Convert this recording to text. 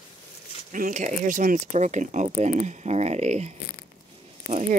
Okay, here's one that's broken open already. Well, here.